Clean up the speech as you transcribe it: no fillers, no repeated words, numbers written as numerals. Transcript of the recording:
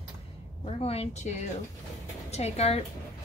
We're going to take our